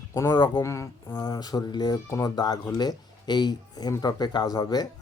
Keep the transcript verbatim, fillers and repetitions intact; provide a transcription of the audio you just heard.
কোনো রকম শরীরে কোনো দাগ হলে এই এমটপে কাজ হবে।